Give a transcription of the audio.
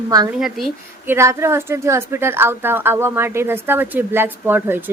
માંગણી હતી કે રાત્રે હોસ્ટેલથી હોસ્પિટલ આવવા માટે રસ્તા વચ્ચે બ્લેક સ્પોટ હોય છે.